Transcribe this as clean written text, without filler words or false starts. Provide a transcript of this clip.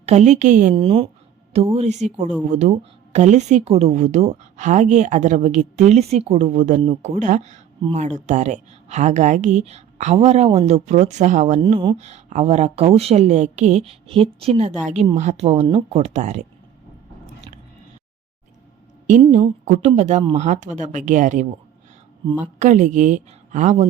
ಕಲಿಕೆಯನ್ನು ತೋರಿಸಿಕೊಡುವುದು, ಕಲಿಸಿಕೊಡುವುದು, ಹಾಗೆ ಅದರ ಬಗ್ಗೆ ತಿಳಿಸಿಕೊಡುವುದನ್ನು ಕೂಡ ಮಾಡುತ್ತಾರೆ. ಹಾಗಾಗಿ ಅವರ ಒಂದು ಪ್ರೋತ್ಸಾಹವನ್ನು ಅವರ ಕೌಶಲ್ಯಕ್ಕೆ ಹೆಚ್ಚಿನದಾಗಿ ಮಹತ್ವವನ್ನು ಕೊಡ್ತಾರೆ. ಇನ್ನು ಕುಟುಂಬದ ಮಹತ್ವದ ಬಗ್ಗೆ ಅರಿವು ಮಕ್ಕಳಿಗೆ ಆ ಒಂದು.